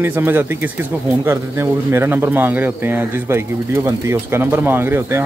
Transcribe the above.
नहीं समझ आती किस किस को फ़ोन कर देते हैं, वो भी मेरा नंबर मांग रहे होते हैं, जिस भाई की वीडियो बनती है उसका नंबर मांग रहे होते हैं।